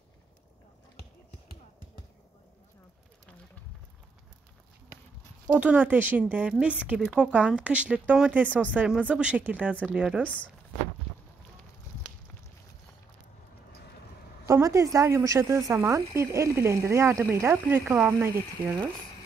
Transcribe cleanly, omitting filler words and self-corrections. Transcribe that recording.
Odun ateşinde mis gibi kokan kışlık domates soslarımızı bu şekilde hazırlıyoruz. Domatesler yumuşadığı zaman bir el blenderı yardımıyla püre kıvamına getiriyoruz.